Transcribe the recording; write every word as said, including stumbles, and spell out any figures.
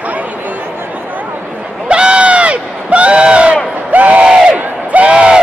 Five, four, three, two.